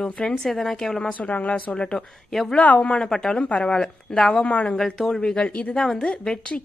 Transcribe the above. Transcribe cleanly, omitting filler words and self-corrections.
Friends எதனா கேவலமாக சொல்கிறாங்களா சொல்லட்டும், எவ்வளோ அவமானப்பட்டாலும் பரவாயில்ல. இந்த அவமானங்கள், தோல்விகள் இதுதான் வந்து வெற்றி.